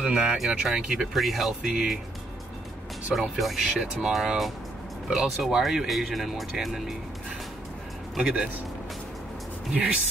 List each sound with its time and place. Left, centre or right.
0.0 s speech: centre
3.2 s speech: centre
8.2 s speech: centre
9.7 s speech: centre